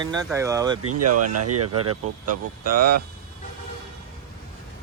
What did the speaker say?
નથી આવ્યા, હવે ભીંજાવાના છીએ ઘરે પોગતા પોગતા.